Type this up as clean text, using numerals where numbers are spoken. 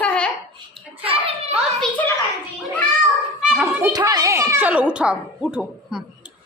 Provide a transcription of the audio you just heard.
है। अच्छा, बहुत पीछे लगाना चाहिए। हम उठाएं, चलो उठाओ, उठो।